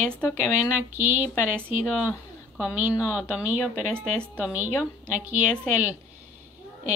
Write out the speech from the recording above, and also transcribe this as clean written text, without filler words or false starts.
Esto que ven aquí parecido comino o tomillo, pero este es tomillo. Aquí es el